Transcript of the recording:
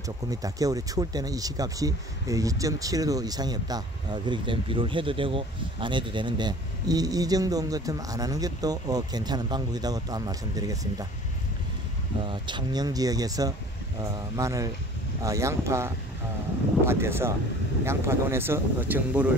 조금 있다. 겨울에 추울 때는 EC값이 2.75도 이상이 없다. 그렇기 때문에 비료를 해도 되고 안 해도 되는데 이 정도인 것 같으면 안 하는 게 또 괜찮은 방법이라고 또한 말씀드리겠습니다. 창녕 지역에서 마늘, 양파 밭에서 양파돈에서 정보를.